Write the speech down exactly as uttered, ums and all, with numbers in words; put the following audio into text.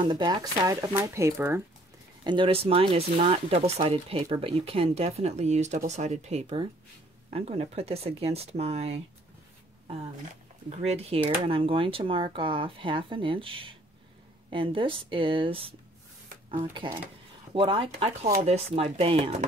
On the back side of my paper, and notice mine is not double-sided paper, but you can definitely use double-sided paper. I'm going to put this against my um, grid here, and I'm going to mark off half an inch. And this is, okay, what I, I call this my band.